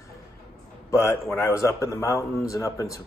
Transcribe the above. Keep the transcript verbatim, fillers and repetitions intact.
But when I was up in the mountains and up in some